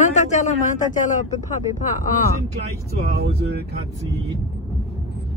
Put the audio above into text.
马上到家了，马上到家了，别怕，别怕啊！ Wir sind gleich zu Hause, Katzi.